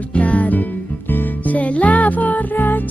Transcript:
Se la borracha.